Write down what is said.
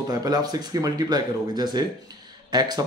होता है, पहले आप 6 की मल्टीप्लाई करोगे, जैसे x।